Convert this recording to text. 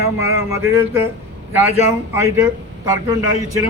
മധുരയിലത്തെ രാജാവും ആയിട്ട് തർക്കമുണ്ടായി. ചില.